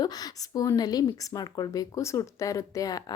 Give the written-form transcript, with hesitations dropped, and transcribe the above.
ಸ್ಪೂನಲ್ಲಿ mix ಮಾಡ್ಕೊಳ್ಬೇಕು. ಸುಡ್ತಾ ಇರುತ್ತೆ.